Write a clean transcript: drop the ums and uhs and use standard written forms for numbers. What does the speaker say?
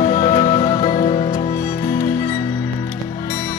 (no speech)